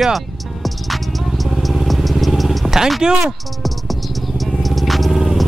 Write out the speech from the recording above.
Thank you.